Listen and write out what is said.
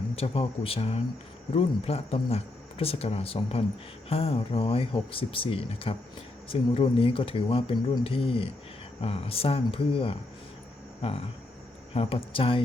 เจ้าพ่อกู่ช้าง รุ่นพระตำหนักพุทธศักราช 2564 นะครับ ซึ่งรุ่นนี้ก็ถือว่าเป็นรุ่นที่ สร้างเพื่อ หาปัจจัย